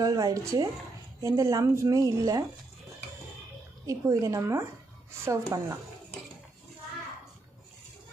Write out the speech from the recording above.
ஆயிடுச்சு, எந்த லம்ஸுமே இல்லை. இப்போ இதை நம்ம சர்வ் பண்ணலாம்.